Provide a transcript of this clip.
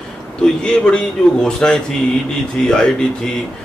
तो ये बड़ी जो घोषणाएं थी, ईडी थी, आईडी थी।